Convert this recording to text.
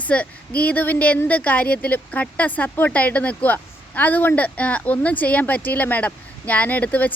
ഗീതുവിന്റെ എന്ത് കാര്യത്തിലും കട്ട സപ്പോർട്ടായിട്ട് നിൽക്കുക. അതുകൊണ്ട് ഒന്നും ചെയ്യാൻ പറ്റിയില്ല മാഡം. ഞാൻ എടുത്തു വെച്ച.